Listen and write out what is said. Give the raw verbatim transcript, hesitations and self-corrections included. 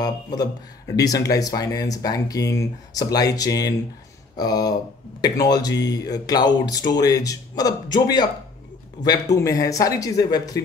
मतलब decentralize finance, banking, supply chain, technology, cloud, storage, मतलब जो भी आप वेब टू में है सारी चीज़ें वेब थ्री।